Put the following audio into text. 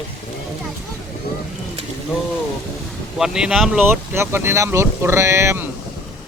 โอ้ วันนี้น้ำลดครับวันนี้น้ำลดแรม